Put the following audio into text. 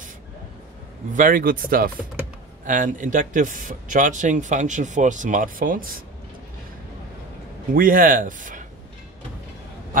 Very good stuff. An inductive charging function for smartphones. We have